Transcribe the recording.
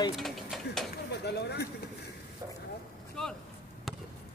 Score ba? Dalawa na? Score!